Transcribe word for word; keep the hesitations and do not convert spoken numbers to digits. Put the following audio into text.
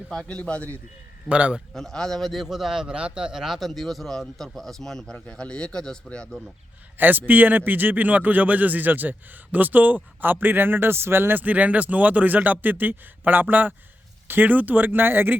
પાકેલી બાજરી હતી. બરાબર. અને આજ હવે દેખો તો આ રાત રાત અને દિવસનો અંતર, આસમાન ફરક છે. ખાલી એક જ સ્પ્રે આ દોનો. એસપી અને પીજીપીનું આટલું જબરજસ્ત રિઝલ્ટ છે. દોસ્તો, આપણી રેનેટસ વેલનેસની રેનેટસ નોવા તો રિઝલ્ટ આપતી હતી, પણ આપણા ખેડૂત વર્ગના એગ્રી.